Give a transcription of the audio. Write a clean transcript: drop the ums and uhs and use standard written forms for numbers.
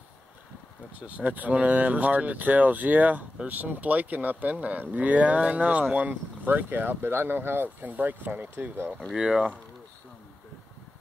That's one of them hard to tells, yeah. There's some flaking up in that. Yeah, I know. Just one breakout, but I know how it can break funny too, though. Yeah.